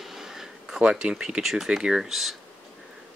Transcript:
Collecting Pikachu figures.